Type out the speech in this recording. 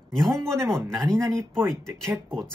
日本語でも何々っぽいって結構。